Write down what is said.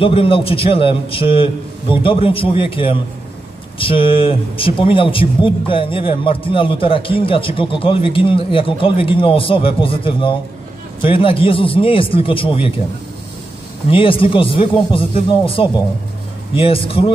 Dobrym nauczycielem, czy był dobrym człowiekiem, czy przypominał ci Buddę, nie wiem, Martina Luthera Kinga, czy jakąkolwiek inną osobę pozytywną, to jednak Jezus nie jest tylko człowiekiem. Nie jest tylko zwykłą, pozytywną osobą. Jest królem.